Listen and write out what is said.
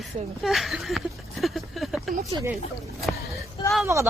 큰 목소리가 있어. 트라우마가.